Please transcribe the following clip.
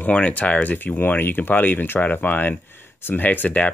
Hornet tires if you want it. You can probably even try to find some hex adapters.